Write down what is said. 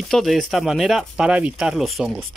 De esta manera para evitar los hongos.